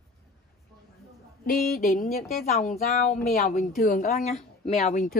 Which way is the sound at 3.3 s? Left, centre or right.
Left.